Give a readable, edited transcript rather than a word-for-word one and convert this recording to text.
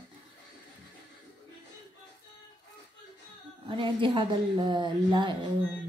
أنا عندي هذا.